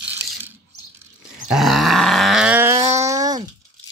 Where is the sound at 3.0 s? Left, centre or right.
Centre.